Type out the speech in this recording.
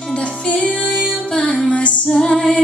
And I feel you by my side.